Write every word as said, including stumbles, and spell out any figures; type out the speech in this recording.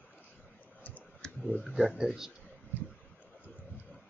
Dot get text.